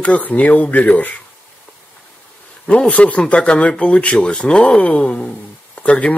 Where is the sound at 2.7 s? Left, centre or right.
Left.